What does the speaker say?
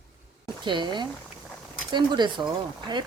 이렇게 센 불에서.